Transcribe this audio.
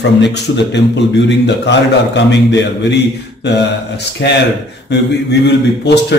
From next to the temple during the corridor coming, they are very scared. We will be posted.